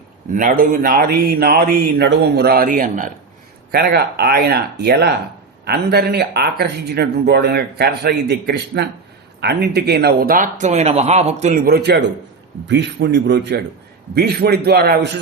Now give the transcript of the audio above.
నడుము నారీ నారీ నడుమ మురారి అన్నారు. కనుక ఆయన ఎలా అందరినీ ఆకర్షించినటువంటి వాడు కర్ష ఇది కృష్ణ. అన్నింటికైనా ఉదాత్తమైన మహాభక్తుల్ని బ్రోచాడు, భీష్ముడిని బ్రోచాడు. భీష్ముడి ద్వారా విష్ణు.